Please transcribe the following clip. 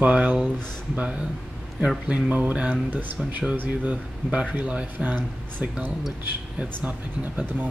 Files by airplane mode, and this one shows you the battery life and signal, which it's not picking up at the moment.